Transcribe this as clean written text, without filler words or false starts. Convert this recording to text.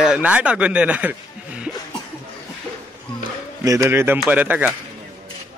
नाही टाकून देणार. मेदन वेदन परत का.